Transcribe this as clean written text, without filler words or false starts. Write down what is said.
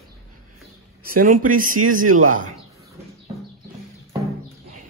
Você não precisa ir lá.